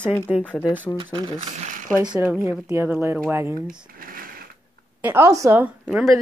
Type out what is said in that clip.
Same thing for this one, so I'm just place it over here with the other Ladle wagons. And also, remember